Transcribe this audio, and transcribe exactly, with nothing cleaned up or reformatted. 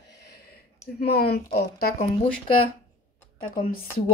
Ma on, o, taką buźkę, taką złotą.